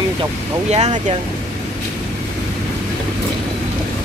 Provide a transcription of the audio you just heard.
50 đủ giá hết trơn.